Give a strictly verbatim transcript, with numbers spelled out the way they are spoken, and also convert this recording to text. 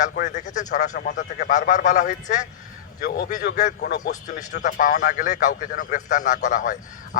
খেয়াল করে দেখেছেন, স্বরাষ্ট্র মন্ত্রণালয় থেকে বারবার বলা হয়েছে যে অভিযোগের কোনো বস্তুনিষ্ঠতা পাওয়া না গেলে কাউকে যেন গ্রেফতার না করা হয়।